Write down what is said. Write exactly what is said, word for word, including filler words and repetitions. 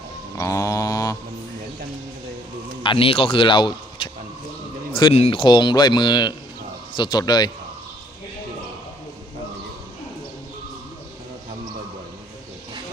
อ๋อ มันเหมือนกันก็เลยดูไม่ อันนี้ก็คือเรา มันจะไม่เหมือน ขึ้นโครงด้วยมือสดๆเลย ถ้าเราทำบ่อยๆมันก็เกิด